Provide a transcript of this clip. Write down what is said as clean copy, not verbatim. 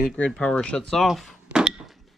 The grid power shuts off.